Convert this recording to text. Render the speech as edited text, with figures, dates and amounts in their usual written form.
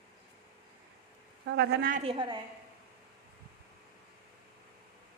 พระพัฒนาที่เท่าไหร่